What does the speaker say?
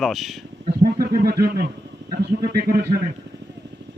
Sponsor করবার জন্য এত সুন্দর ডেকোরেশনে।